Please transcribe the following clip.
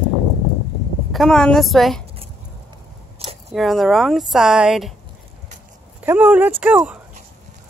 Come on this way. You're on the wrong side. Come on, let's go.